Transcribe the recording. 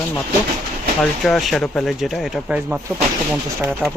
মাত্র ultra shadow palette যেটা, এটা প্রাইস মাত্র 550 টাকা। তারপর।